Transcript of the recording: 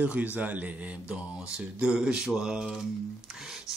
Jérusalem danse de joie.